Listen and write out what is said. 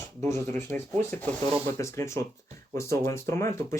Дуже зручний спосіб, тобто робите скріншот ось цього інструменту,